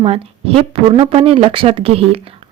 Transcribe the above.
हे पूर्णपणे लक्षात घेईल.